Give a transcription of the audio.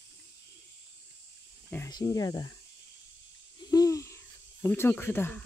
야, 신기하다. 엄청 크다.